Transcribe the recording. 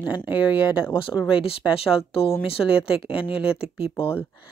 An area that was already special to Mesolithic and Neolithic people.